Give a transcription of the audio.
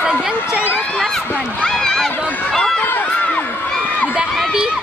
As a young child of class 1, I walked out of the school with a heavy